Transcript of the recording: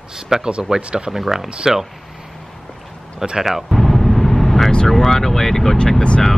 Speckles of white stuff on the ground. So let's head out. All right, so we're on our way to go check this out.